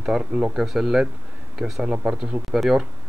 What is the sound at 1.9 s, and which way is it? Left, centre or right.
Speech, right.